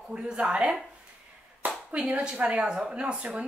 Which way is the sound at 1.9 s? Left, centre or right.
Right.